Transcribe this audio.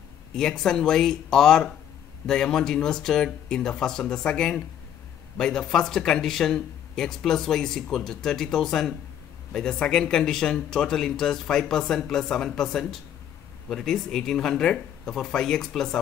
X and Y are the amount invested in the first and the second. By the first condition, X plus Y is equal to 30,000. By the second condition, total interest 5% plus 7%, where it is 1800. Therefore, 5x plus